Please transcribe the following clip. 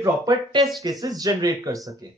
Proper test cases generate कर सके।